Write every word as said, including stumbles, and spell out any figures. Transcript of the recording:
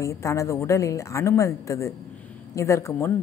தனது உடலில் அனுமதித்தது. இதற்கு முன்பு.